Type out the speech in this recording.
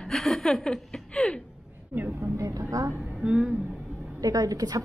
이런 데다가 내가 이렇게 잡.